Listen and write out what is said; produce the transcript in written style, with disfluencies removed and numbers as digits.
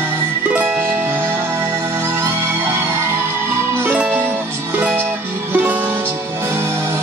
Não temos mais idade pra.